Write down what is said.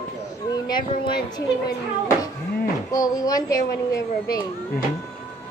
We never went to when, well, we went there when we were a baby.